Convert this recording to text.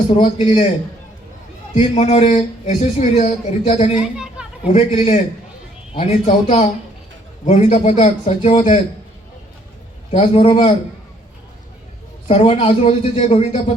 सुरुवात केलेली आहे. तीन मनोरे यशस्वीरित्या त्यांनी उभे केलेले आहेत आणि चौथा गोविंद पथक सज्ज होत आहेत. त्याचबरोबर सर्वांना आजूबाजूचे जे गोविंद पथक.